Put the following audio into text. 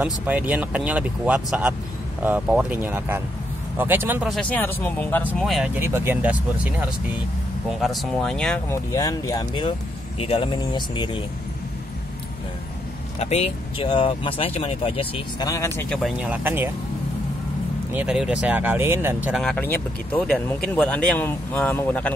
Supaya dia nekannya lebih kuat saat power dinyalakan. Oke, cuman prosesnya harus membongkar semua ya. Jadi bagian dashboard sini harus dibongkar semuanya, kemudian diambil di dalam ininya sendiri. Nah, tapi masalahnya cuma itu aja sih. Sekarang akan saya coba nyalakan ya. Ini tadi udah saya akalin dan cara ngakalinya begitu. Dan mungkin buat Anda yang menggunakan